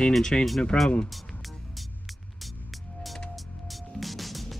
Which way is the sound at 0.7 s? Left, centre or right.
Left.